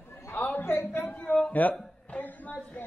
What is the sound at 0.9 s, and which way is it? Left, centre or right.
Speech, left.